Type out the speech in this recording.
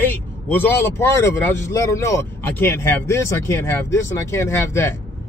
Ate was all a part of it. I just let them know I can't have this, I can't have this, and I can't have that.